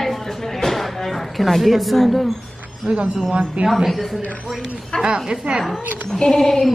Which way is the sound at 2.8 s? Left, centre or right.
Right.